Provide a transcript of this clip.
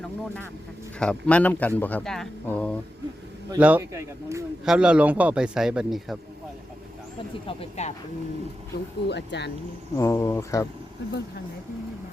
หนองโนน้ำค่ะ ครับ มานำกันบ่ครับ จ้า อ๋อ แล้ว ครับแล้วหลวงพ่อไปไสบัดนี้ครับ คนที่เขาไปกราบหลวงปู่อาจารย์ โอ้ครับ ไปเบิ่งทางไหนที่นี่